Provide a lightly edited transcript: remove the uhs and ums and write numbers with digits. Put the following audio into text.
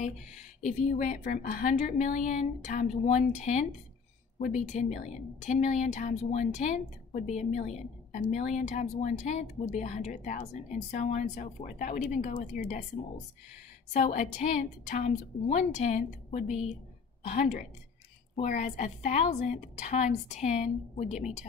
If you went from 100 million times 1/10 would be 10 million. 10 million times 1/10 would be a million. A million times 1/10 would be 100,000, and so on and so forth. That would even go with your decimals. So a tenth times 1/10 would be a hundredth, whereas a thousandth times 10 would get me to